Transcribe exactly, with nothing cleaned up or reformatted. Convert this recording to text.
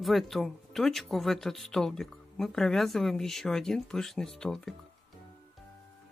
В эту точку, в этот столбик мы провязываем еще один пышный столбик.